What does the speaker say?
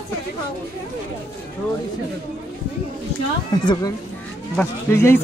बस यही।